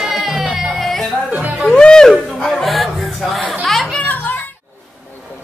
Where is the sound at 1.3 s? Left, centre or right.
Right.